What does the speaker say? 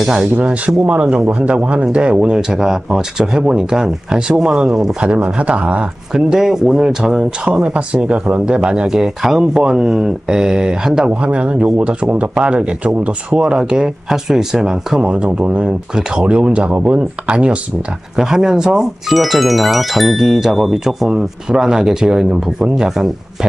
제가 알기로는 한 15만원 정도 한다고 하는데 오늘 제가 직접 해보니까 한 15만원 정도 받을만 하다. 근데 오늘 저는 처음 해봤으니까 그런데 만약에 다음번에 한다고 하면은 요거보다 조금 더 빠르게 조금 더 수월하게 할 수 있을 만큼 어느 정도는 그렇게 어려운 작업은 아니었습니다. 하면서 시가잭이나 전기 작업이 조금 불안하게 되어 있는 부분, 약간